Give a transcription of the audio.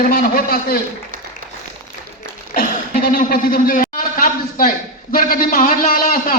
निर्माण होत असेल ठिकाणी उपस्थित म्हणजे खाप दिसताय. जर कधी महाडला आला असाल.